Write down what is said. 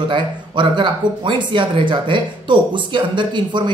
होता है। और अगर आपको पॉइंट्स याद रह जाते हैं तो उसके अंदर की इंफॉर्मेशन।